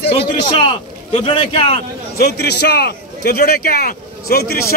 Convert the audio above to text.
3400, 14 টাকা, 3400, 14 টাকা, 3400।